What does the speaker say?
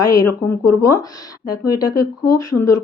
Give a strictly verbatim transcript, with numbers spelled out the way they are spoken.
এরকম করব। দেখো, এটাকে খুব সুন্দর।